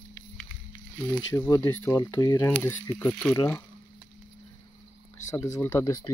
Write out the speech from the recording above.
Din ce văd este o altoire în despicătură. S-a dezvoltat destul.